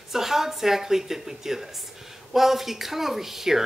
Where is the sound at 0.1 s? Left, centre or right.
Centre.